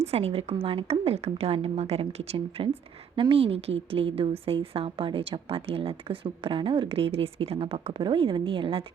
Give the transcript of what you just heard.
அனைவருக்கும் வணக்கம். Welcome to Annamagaram kitchen friends. நம்ம இன்றைக்கி இட்லி, தோசை, சாப்பாடு, சப்பாத்தி எல்லாத்துக்கும் சூப்பரான ஒரு கிரேவி ரெசிபி தாங்க பார்க்க போகிறோம். இது வந்து எல்லாத்துக்கும்.